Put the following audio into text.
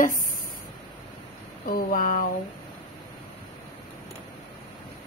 Yes. Oh wow.